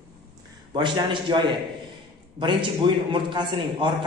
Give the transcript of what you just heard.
Boshlanish joyi birinchi bo'yin umurtqasining orqa.